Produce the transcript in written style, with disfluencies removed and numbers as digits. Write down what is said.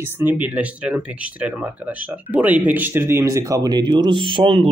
İkisini birleştirelim, pekiştirelim arkadaşlar. Burayı pekiştirdiğimizi kabul ediyoruz. Son